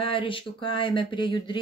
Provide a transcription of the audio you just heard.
Kariškių kaime prie Judrėnų.